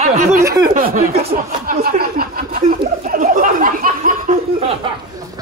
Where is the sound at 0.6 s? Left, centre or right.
Right.